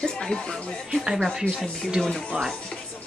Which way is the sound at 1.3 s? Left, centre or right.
Centre.